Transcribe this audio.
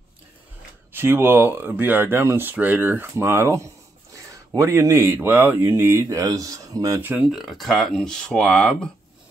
She will be our demonstrator model. What do you need? Well, you need, as mentioned, a cotton swab.